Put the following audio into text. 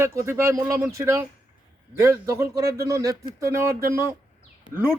কতিপয় মোল্লা মুন্সিরা দেশ দখল করার জন্য, নেতৃত্ব নেওয়ার জন্য লুট।